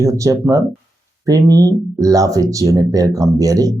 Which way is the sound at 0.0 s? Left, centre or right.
Right.